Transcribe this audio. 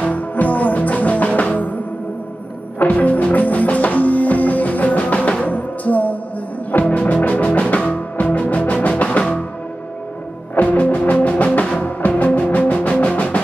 Lord Terror, keeps me.